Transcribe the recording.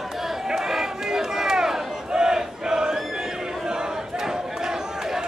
Come on, Levi! Let's go, Levi!